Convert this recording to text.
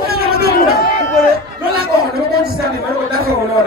Ma doomu daal. Loolu laa ko waxoon, dama ko ci ma ne ko Darso mu ne.